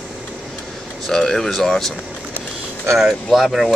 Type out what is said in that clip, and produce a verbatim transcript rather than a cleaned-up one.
So it was awesome. All right, blabbing away.